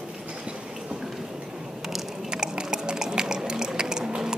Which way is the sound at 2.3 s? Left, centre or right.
Centre.